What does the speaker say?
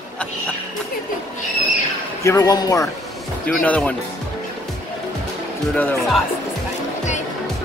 Give her one more. Do another one. Do another one. Sauce this time. Okay.